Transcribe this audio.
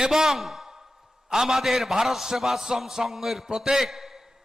এবং আমাদের ভারত সেবাশ্রম সংঘের প্রতীক।